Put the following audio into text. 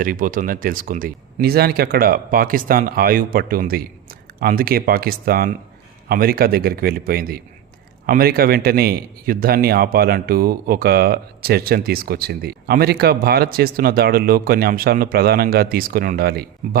జరిగిపోతుందని తెలుసుకుంది. నిజానికి అక్కడ పాకిస్తాన్ ఆయువు పట్టు ఉంది. అందుకే పాకిస్తాన్ అమెరికా దగ్గరికి వెళ్ళిపోయింది. అమెరికా వెంటనే యుద్ధాన్ని ఆపాలంటూ ఒక చర్చను తీసుకొచ్చింది. అమెరికా భారత్ చేస్తున్న దాడుల్లో కొన్ని అంశాలను ప్రధానంగా తీసుకుని ఉండాలి.